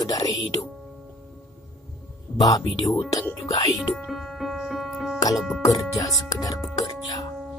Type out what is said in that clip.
Sekedar hidup, babi di hutan juga hidup. Kalau bekerja sekedar bekerja,